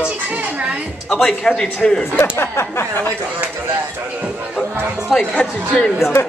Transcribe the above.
Catchy tune, right? I play catchy tune. Let's play catchy tune, Justin.